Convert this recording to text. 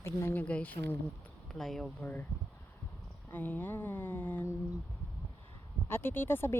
Tignan nyo guys yung flyover. Ayan. Ate Tita, sabi.